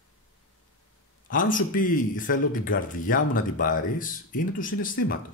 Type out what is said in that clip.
Αν σου πει θέλω την καρδιά μου να την πάρεις, είναι του συναισθήματος.